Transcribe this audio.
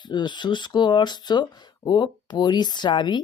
শুষ্ক অর্শ ও পরিস্রাবী।